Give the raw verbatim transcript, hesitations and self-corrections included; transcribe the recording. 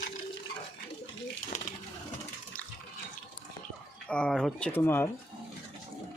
আর হচ্ছে তোমার।